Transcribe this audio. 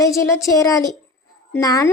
కాలేజీలో చేరాలి. నాన్న.